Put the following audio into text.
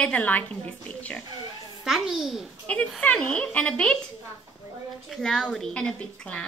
Weather like in this picture? Sunny. Is it sunny and a bit? Cloudy. And a bit cloudy.